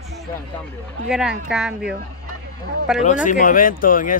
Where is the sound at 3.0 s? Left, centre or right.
Left.